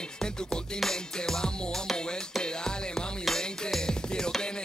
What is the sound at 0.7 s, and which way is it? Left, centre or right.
Music, centre.